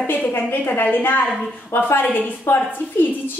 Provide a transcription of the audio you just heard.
Sapete che andrete ad allenarvi o a fare degli sforzi fisici.